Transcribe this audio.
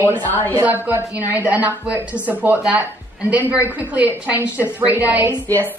Because I've got, you know, enough work to support that. And then very quickly it changed to 3 days. Yes.